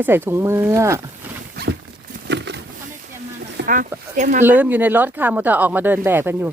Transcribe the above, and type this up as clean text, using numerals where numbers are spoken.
ใส่ถุงมืออะ ลืมอยู่ในรถค่ะมัวแต่ออกมาเดินแบบกันอยู่